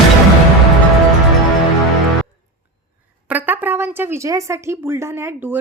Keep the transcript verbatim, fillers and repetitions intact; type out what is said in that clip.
प्रतापरावांच्या विजयासाठी बुलढाण्यात डुअल.